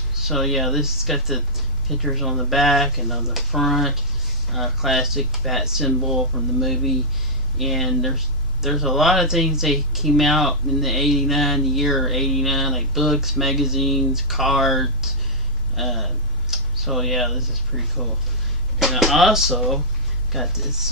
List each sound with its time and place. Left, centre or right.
0.1 s speech: centre